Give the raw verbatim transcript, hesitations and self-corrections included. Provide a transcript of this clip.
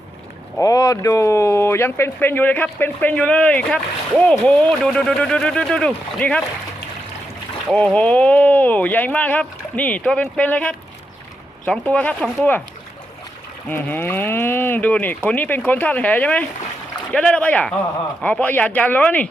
โอ้ดูยังเป็นๆอยู่เลยครับ เป็นๆอยู่เลยครับ โอ้โหดูดูดูดูดูดูดูดูนี่ครับ โอ้โหใหญ่มากครับ นี่ตัวเป็นๆเลยครับสองตัวครับสองตัว อือหือดูนี่ คนนี้เป็นคนทอดแหใช่ไหม Ya dah tak payah. Ha ha. Oh, pak ya jalan ni.